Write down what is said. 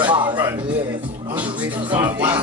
Right. Yeah. Underrated. Wow.